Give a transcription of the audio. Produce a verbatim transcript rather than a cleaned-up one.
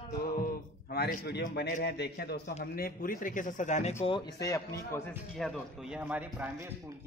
तो हमारे इस वीडियो में बने रहें। देखें दोस्तों, हमने पूरी तरीके से सजाने को इसे अपनी कोशिश की है दोस्तों। ये हमारी प्राइमरी स्कूल की।